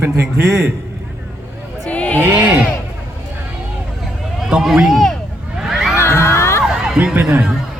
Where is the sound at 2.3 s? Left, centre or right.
Right.